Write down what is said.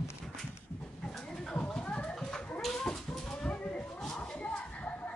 これはご存知ですか？